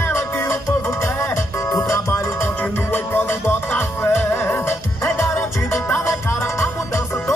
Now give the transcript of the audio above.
Ela que o povo quer. O trabalho continua e pode botar fé. É garantido, tá na cara a mudança.